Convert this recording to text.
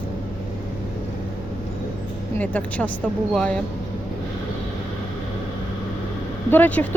Не так часто буває. До речі, хто